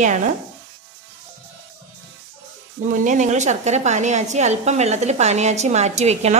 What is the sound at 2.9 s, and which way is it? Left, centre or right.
A woman's voice, right.